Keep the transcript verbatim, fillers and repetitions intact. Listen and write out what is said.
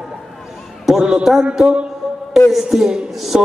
Por lo tanto, este son.